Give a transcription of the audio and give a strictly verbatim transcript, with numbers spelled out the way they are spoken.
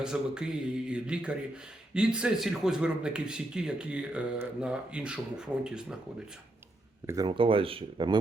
Газовики, і лікарі. І це сільхозвиробники всі ті, які е, на іншому фронті знаходяться. Віктор Миколаївич, ми